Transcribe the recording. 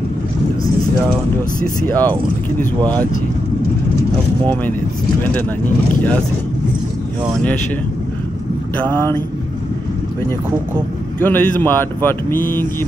Ndio sisi hao, ndio sisi hao, lakini siwaachi. Have more minutes, tuende na nyinyi kiasi, niwaonyeshe mtaani venye kuko. Ukiona hizi maadvert mingi.